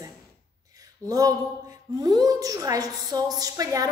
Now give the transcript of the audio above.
Logo, muitos raios de sol se espalharam.